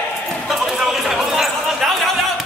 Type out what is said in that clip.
有有有。